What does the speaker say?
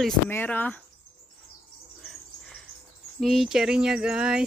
Merah. Ini cerinya guys.